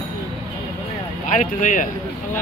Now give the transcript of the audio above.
বাড়িতে যাইয়া।